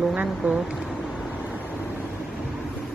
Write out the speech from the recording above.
Tulungan ko.